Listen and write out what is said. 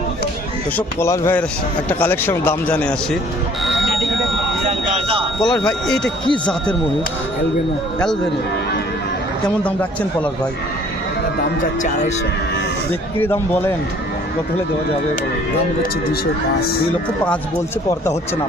দর্শক, পলাশ ভাইয়ের একটা কালেকশন দাম জানে আসি। পলাশ ভাই, এইটা কি জাতের মহিষ? অ্যালবেনো। অ্যালবেনো। কেমন দাম রাখছেন পলাশ ভাই? দাম যাচ্ছে 250। বিক্রি দাম বলেন, কত হলে দেওয়া যাবে পলাশ ভাই? দাম হচ্ছে 205। 2 লক্ষ 5 বলছে, পর্তা হচ্ছে না।